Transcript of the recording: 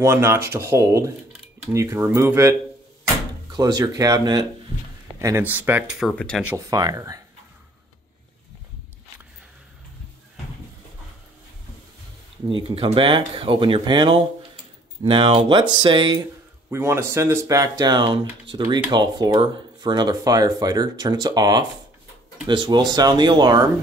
One notch to hold, and you can remove it, close your cabinet, and inspect for potential fire. And you can come back, open your panel. Now, let's say we want to send this back down to the recall floor for another firefighter. Turn it to off. This will sound the alarm.